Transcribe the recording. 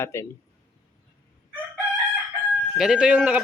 Natin. Ganito yung naka